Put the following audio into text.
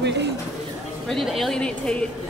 Ready to alienate Tate.